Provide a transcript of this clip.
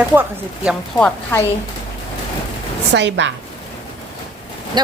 ครัวก็สิเตรียมทอดไข่ใส่บาตร